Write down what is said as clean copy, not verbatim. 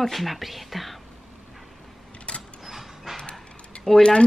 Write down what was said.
Que me aprieta. O el ancho.